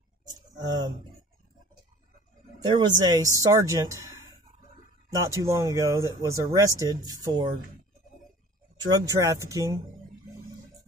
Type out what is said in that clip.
There was a sergeant not too long ago that was arrested for drug trafficking.